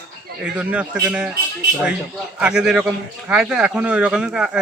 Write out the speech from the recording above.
এই জন্য হচ্ছে এখানে ওই আগে যেরকম খাইছে এখনও ওই রকমই।